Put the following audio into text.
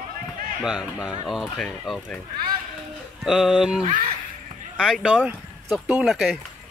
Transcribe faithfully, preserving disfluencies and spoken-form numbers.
បាទបាទ OK OK អឺ idol សុកទូណាគេ?